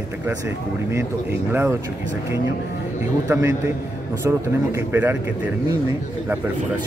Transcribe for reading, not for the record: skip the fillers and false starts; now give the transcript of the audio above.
Esta clase de descubrimiento en el lado chuquisaqueño, y justamente nosotros tenemos que esperar que termine la perforación.